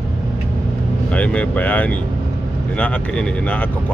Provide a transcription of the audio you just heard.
A yi mai bayani ina aka ina ina aka.